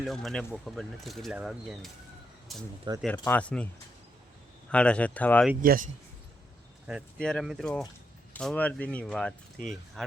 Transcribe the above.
લો, મને બહુ ખબર નથી કેટલા વાગ્યા ને તમને તો અત્યારે 5ની 6:30 થવા આવી ગયા છે. અત્યારે મિત્રો સવારદીની વાતથી.